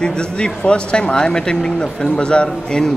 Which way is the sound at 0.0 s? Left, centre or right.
Centre.